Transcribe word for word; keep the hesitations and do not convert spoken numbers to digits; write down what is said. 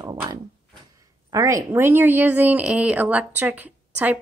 One. All right, when you're using a electric type